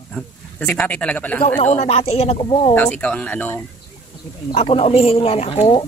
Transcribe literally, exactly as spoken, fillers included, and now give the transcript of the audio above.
So si tatay talaga pala ang Ikaw na una dati iyan nag-ubo. Tapos ikaw ang ano. Ako na ulihin niya na ako.